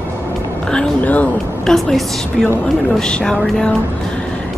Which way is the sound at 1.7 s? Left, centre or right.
Centre.